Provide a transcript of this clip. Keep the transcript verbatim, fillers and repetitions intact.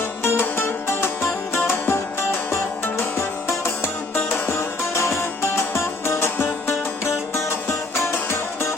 (no speech)